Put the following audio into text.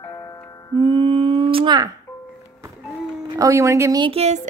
Mwah. Oh, you want to give me a kiss?